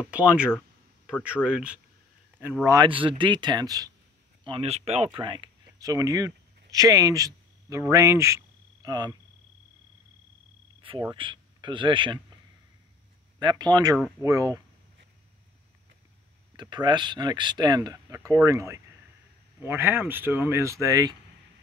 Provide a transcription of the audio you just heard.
The plunger protrudes and rides the detents on this bellcrank. So when you change the range fork's position, that plunger will depress and extend accordingly. What happens to them is they